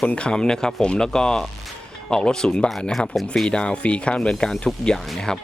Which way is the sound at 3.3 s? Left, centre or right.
Centre.